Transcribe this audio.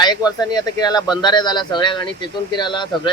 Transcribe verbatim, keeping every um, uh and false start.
एक वर्सांनी आतां कितें जाला, बंधारे जाला सगळ्याक आनी तितून कितें जाला सगळे.